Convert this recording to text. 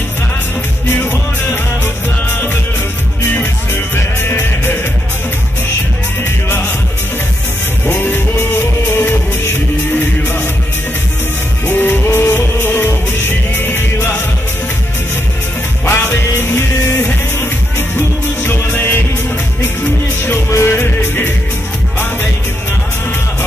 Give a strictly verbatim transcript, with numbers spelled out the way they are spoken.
Je hoorde haar nog praten, nu is ze weg. Sheila, oh Sheila, oh Sheila. Waar ben je heen? Ik voel me zo alleen, ik mis je mee. Waar ben je nou?